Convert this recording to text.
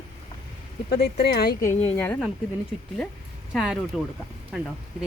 ഇപ്പോൾ ഇത് ഇത്രയും ആയി കഴിഞ്ഞ് കഴിഞ്ഞാൽ നമുക്കിതിന് ചുറ്റിൽ ചാരം ഇട്ട് കൊടുക്കാം. കണ്ടോ, ഇത്.